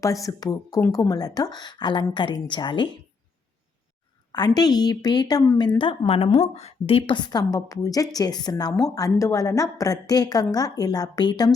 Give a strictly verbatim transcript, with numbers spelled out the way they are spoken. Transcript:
పసుపు, కుంకుమలతో అలంకరించాలి. అంటే ఈ పీఠం మీద మనము దీపస్తంభ పూజ చేస్తున్నాము. అందువలన ప్రత్యేకంగా ఇలా పీఠం.